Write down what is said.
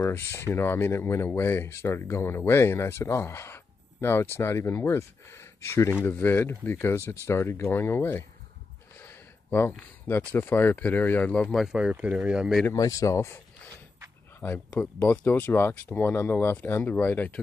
Worse, you know, I mean, it went away, started going away, and I said, oh, now it's not even worth shooting the vid because it started going away. Well, that's the fire pit area. I love my fire pit area. I made it myself. I put both those rocks, the one on the left and the right. I took